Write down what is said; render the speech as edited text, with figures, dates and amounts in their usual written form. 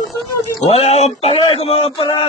Wala kang pake, gumawa ng paraan.